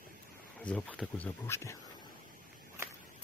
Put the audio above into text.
Запах такой заброшки.